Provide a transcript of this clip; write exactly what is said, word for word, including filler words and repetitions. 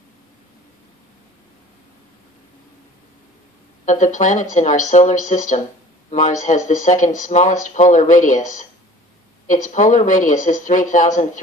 Of the planets in our solar system, Mars has the second smallest polar radius. Its polar radius is three thousand